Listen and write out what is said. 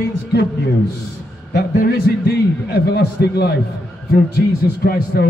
Means good news, that there is indeed everlasting life through Jesus Christ our